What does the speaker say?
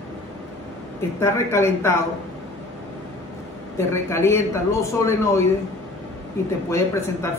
Está recalentado, te recalienta los solenoides y te puede presentar